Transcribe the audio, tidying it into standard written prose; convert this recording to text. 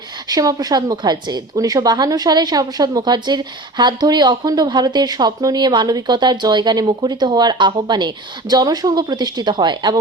শ্যামাপ্রসাদ মুখার্জি। 1952 সালে শ্যামাপ্রসাদ মুখার্জির হাত ধরে অখণ্ড ভারতের স্বপ্ন নিয়ে মানবিকতার জয়গানে মুখরিত হওয়ার আহ্বানে জনসংঘ প্রতিষ্ঠিত হয় এবং।